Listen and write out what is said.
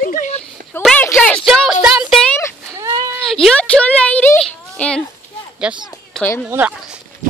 Bankers do something! You two lady! And just playing with rocks.